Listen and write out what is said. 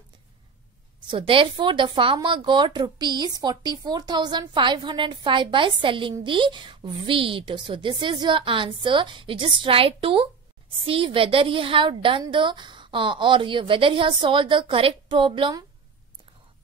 So therefore the farmer got rupees 44,505 by selling the wheat. So this is your answer. You just try to see whether you have done the whether you have solved the correct problem.